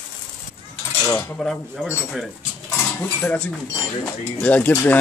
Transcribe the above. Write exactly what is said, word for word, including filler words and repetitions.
Oh. Yeah, get behind.